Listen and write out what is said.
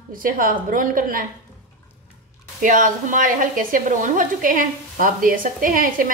इसे half brown करना है। प्याज हमारे हल्के से ब्राउन हो चुके हैं, आप देख सकते हैं। इसे।